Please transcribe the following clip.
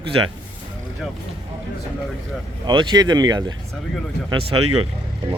Güzel. Hocam, üzümler güzel. Alaşehir'den mi geldi? Sarıgöl hocam. Ha, Sarıgöl. Tamam.